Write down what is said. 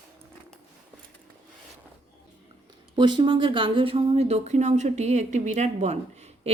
পশ্চিমবঙ্গের গাঙ্গেয় সমভূমির দক্ষিণ অংশটি একটি বিরাট বন।